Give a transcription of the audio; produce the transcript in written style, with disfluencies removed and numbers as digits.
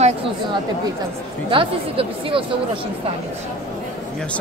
Ekskluzivno da te pitam. Da li si se dopisivao sa Urošem Stanićem? Jesam.